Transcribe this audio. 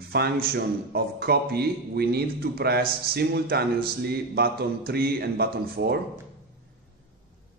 Function of copy, we need to press simultaneously button 3 and button 4.